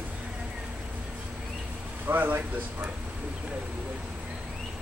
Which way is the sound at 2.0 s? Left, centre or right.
Right.